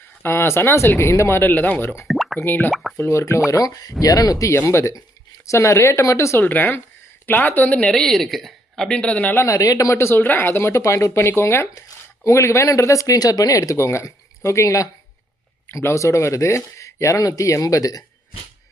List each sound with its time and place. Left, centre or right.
0.2 s speech: left
1.4 s speech: left
2.0 s plop: centre
2.4 s speech: left
6.4 s speech: left
9.4 s speech: left